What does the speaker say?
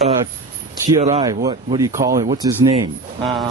ชื่ออะไร What do you call it? What's his name?